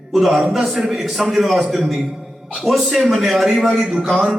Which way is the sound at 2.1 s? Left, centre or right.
Centre.